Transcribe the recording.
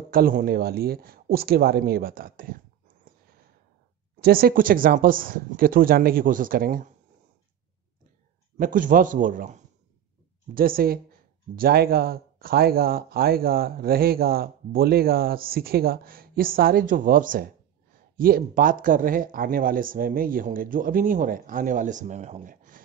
कल होने वाली है, उसके बारे में ये बताते हैं। जैसे कुछ एग्जाम्पल्स के थ्रू जानने की कोशिश करेंगे। मैं कुछ वर्ब्स बोल रहा हूँ, जैसे जाएगा, खाएगा, आएगा, रहेगा, बोलेगा, सीखेगा। ये सारे जो वर्ब्स हैं ये बात कर रहे हैं आने वाले समय में ये होंगे, जो अभी नहीं हो रहे हैं आने वाले समय में होंगे।